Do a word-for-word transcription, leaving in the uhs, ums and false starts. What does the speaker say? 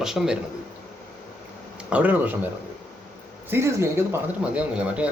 പ്രശ്നം വരുന്നത്, അവിടെയാണ് പ്രശ്നം വരുന്നത്. സീരിയസ്ലി, എനിക്കത് പറഞ്ഞിട്ട് മതിയാവുന്നില്ല. മറ്റേ.